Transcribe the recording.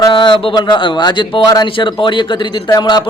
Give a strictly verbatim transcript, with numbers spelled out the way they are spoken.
बबनराव अजित पवार आणि शरद पवार एकत्रित येतील, त्यामुळे आपण.